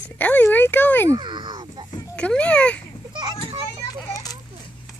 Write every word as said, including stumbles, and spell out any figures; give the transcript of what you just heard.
Ellie, where are you going? Come here.